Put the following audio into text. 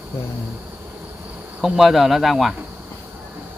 Vâng. Không bao giờ nó ra ngoài.